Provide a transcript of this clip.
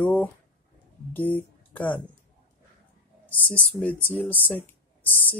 Dodekàn. 6 metil 5 6.